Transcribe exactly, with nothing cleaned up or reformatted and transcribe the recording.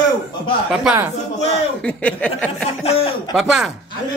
Papá. Papá.